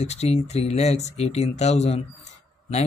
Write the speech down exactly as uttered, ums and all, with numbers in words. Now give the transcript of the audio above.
Sixty three lakhs eighteen thousand nine.